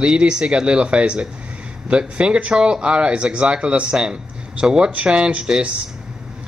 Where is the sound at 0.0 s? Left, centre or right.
Centre.